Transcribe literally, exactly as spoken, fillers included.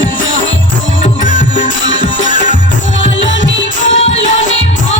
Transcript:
গোয়ালনি গোয়ালনি।